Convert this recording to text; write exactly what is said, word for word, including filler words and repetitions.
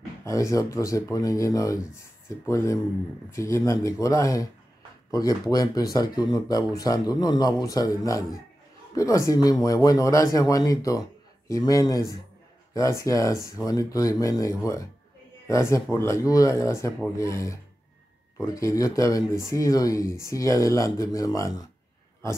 A veces otros se ponen llenos, se pueden, se llenan de coraje, porque pueden pensar que uno está abusando. Uno no abusa de nadie. Pero así mismo es. Bueno, gracias, Juanito Jiménez. Gracias, Juanito Jiménez. Gracias por la ayuda, gracias porque, porque Dios te ha bendecido y sigue adelante, mi hermano.